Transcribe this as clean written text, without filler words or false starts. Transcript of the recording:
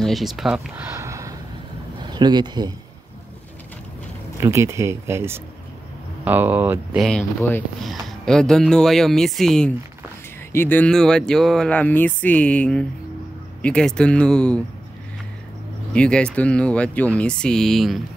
She's pop. Look at her. Look at her, guys. Oh, damn, boy. You don't know what you're missing. You don't know what you all are missing. You guys don't know. You guys don't know what you're missing.